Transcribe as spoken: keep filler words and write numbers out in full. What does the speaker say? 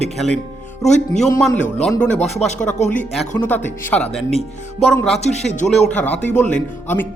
খেলেন। রোহিত নিয়ম মানলেও লন্ডনে বসবাস করা কোহলি এখনও তাতে সাড়া দেননি, বরং রাঁচির সেই জ্বলে ওঠা রাতেই বললেন, আমি।